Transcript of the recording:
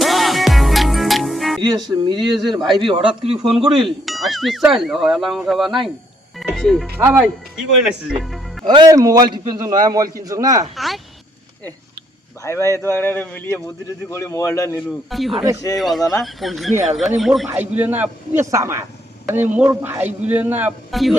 মিরিয়েজের ভাই ভি হঠাৎ করে ফোন করিল, আসতে চাইল, ও এলাম খাবা নাই। হ্যাঁ ভাই। কি করি নাচছিস যে? ওই মোবাইল টিপেন, নয়া মোবাইল কিনছ না। ভাই ভাই, তো একটা মিলিয়ে বুদ্ধি টুদ্ধি করে মোবাইলটা নিলু। আরে সেই মজা না। কইস আর জানি মোর ভাইগুলো না পুরো সামার, জানি মোর ভাইগুলো না।